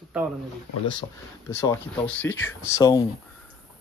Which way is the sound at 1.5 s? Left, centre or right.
Centre.